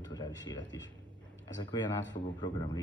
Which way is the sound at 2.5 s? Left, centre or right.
Centre.